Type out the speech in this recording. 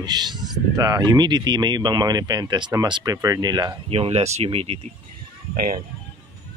Humidity, may ibang mga Nepenthes na mas prefer nila yung less humidity. Ayan.